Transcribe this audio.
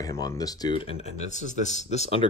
Him on this dude, and this is this under.